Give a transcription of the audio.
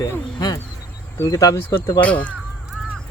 হ্যাঁ, তুমি কি তাবিজ করতে পারো?